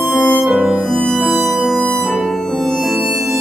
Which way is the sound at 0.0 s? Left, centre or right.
Centre.